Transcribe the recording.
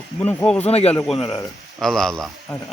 Bunun kokusuna gelir konuları. Allah Allah. Hani.